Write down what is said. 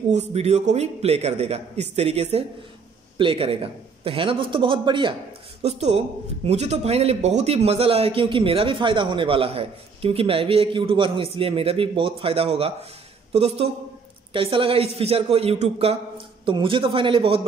उस वीडियो को भी प्ले कर देगा, इस तरीके से प्ले करेगा। तो है ना दोस्तों बहुत बढ़िया। दोस्तों मुझे तो फाइनली बहुत ही मज़ा आया क्योंकि मेरा भी फ़ायदा होने वाला है, क्योंकि मैं भी एक यूट्यूबर हूँ, इसलिए मेरा भी बहुत फ़ायदा होगा। तो दोस्तों कैसा लगा इस फीचर को यूट्यूब का? तो मुझे तो फाइनली बहुत।